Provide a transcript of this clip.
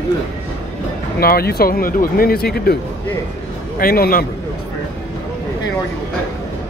No, you told him to do as many as he could do. Yeah. Ain't no number. Can't argue with that.